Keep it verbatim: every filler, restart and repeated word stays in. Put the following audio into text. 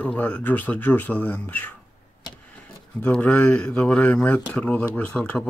Va giusta giusta dentro. Dovrei, dovrei metterlo da quest'altra parte.